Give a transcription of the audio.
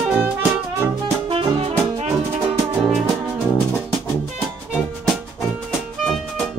(no speech)